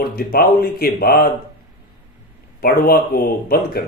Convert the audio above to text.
और दीपावली के बाद पड़वा को बंद कर।